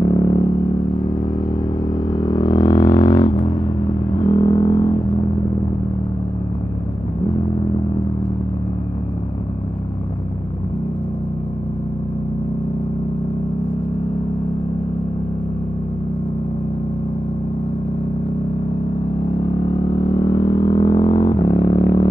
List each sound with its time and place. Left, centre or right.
0.0 s vehicle: centre
2.1 s vehicle: centre
20.2 s a sound: centre